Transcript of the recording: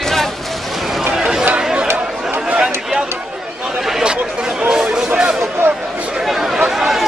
Κάνει διάδρομο.